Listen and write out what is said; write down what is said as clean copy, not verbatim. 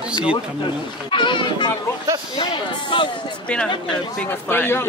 See it coming up. It's been a big fight.